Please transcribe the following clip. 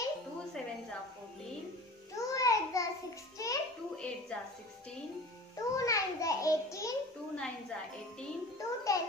2 sevens are 14. 2 eights are 16. 2 eights are 16. 2 nines are 18. 2 nines are 18. 2 tens.